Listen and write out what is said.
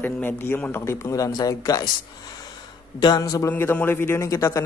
Medium untuk di penggunaan saya guys. Dan sebelum kita mulai video ini, kita akan